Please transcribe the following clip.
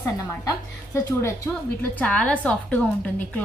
అన్నమాట. సో చూడొచ్చు, వీటిలో చాలా సాఫ్ట్గా ఉంటుంది.